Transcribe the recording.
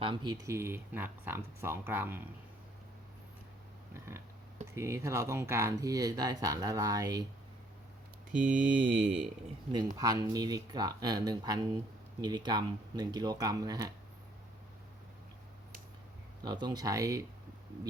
ปั๊ม PT หนัก 32 กรัม นะฮะทีนี้ถ้าเราต้องการที่จะได้สารละลาย ที่ 1,000 มิลลิกรัม1,000 มิลลิกรัม 1 กิโลกรัมนะฮะ เราต้องใช้